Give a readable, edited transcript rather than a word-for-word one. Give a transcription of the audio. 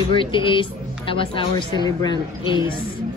Birthday, Ace. That was our celebrant, Ace.